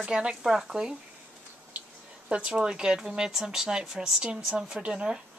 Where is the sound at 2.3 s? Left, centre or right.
Right.